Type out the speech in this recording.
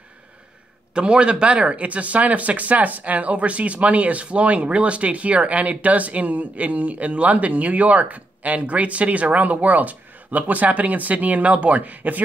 The more the better. It's a sign of success, and overseas money is flowing real estate here, and it does in London, New York, and great cities around the world. Look what's happening in Sydney and Melbourne. If